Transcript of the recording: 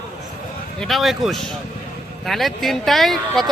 এটাও 21। তাহলে তিনটাই কত?